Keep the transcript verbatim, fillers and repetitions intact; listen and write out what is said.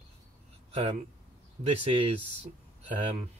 Um, this is um,